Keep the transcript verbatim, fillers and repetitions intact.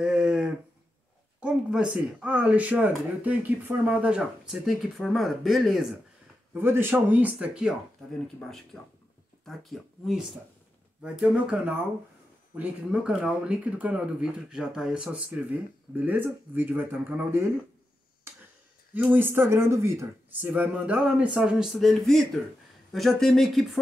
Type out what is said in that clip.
É... Como que vai ser? Ah, Alexandre, eu tenho equipe formada já. Você tem equipe formada? Beleza. Eu vou deixar o Insta aqui, ó. Tá vendo aqui embaixo aqui, ó? Tá aqui, ó. O Insta. Vai ter o meu canal, o link do meu canal, o link do canal do Vitor, que já tá aí, é só se inscrever, beleza? O vídeo vai estar no canal dele. E o Instagram do Vitor. Você vai mandar lá a mensagem no Insta dele: Vitor, eu já tenho minha equipe formada.